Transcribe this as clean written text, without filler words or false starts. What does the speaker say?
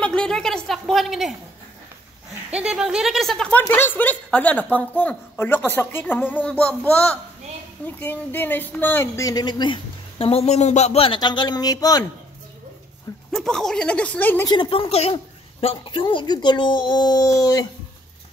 Mag-leader ka na sa takbuhan hindi. Hindi, mag-leader ka na sa takbuhan. Bilis, bilis. Ala, napangkong. Ala, kasakit. Namumong baba. Hindi, na slide. Hindi, hindi. Namumo mong baba. Natanggal yung ngipon. Napako siya, nag-slide man siya, napangka yung. Nasungo jud kaluoy.